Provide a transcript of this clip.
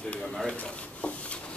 To America.